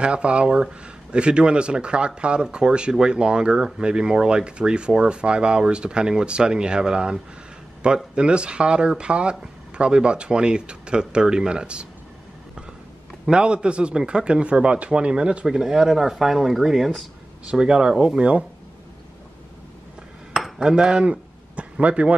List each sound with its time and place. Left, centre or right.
0.0 s a man's voice: right
13.3 s a man's voice: centre
17.5 s a man's voice: centre
20.4 s cutlery: centre